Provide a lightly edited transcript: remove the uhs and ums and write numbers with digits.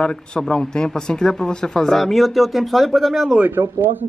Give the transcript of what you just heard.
Hora que sobrar um tempo, assim, que dá pra você fazer. Pra mim, eu tenho tempo só depois da meia-noite. Eu posso.